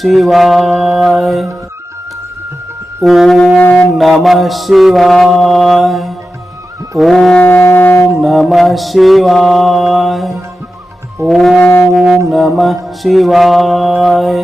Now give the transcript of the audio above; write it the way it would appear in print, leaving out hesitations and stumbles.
शिवाय। ॐ नमः शिवाय। ॐ नमः शिवाय। ॐ नमः शिवाय।